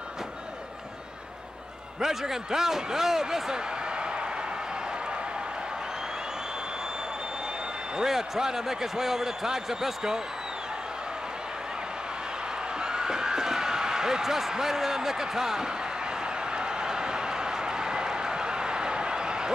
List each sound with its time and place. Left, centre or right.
2.0 s speech: centre
8.0 s speech: centre
12.8 s a sound: centre